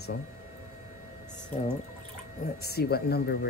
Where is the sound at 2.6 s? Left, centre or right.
Left.